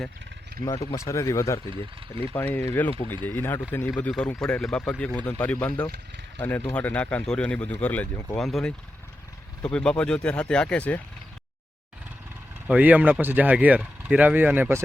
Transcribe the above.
એમાં ટૂંકમાં સરેથી વધારે થઈ જાય, એટલે એ પાણી વહેલું પૂગી જાય. એના હાટું થઈને એ બધું કરવું પડે. એટલે બાપા કહે કે હું તને પારી બાંધી દઉં અને તું હાટે નાકાન ધોર્યો ને એ બધું કરી લેજે. હું કહું વાંધો નહીં. તો પછી બાપા જો અત્યારે હાથે હાકે છે. હવે એ હમણાં પછી જહા ઘેર ફિરાવી અને પછી.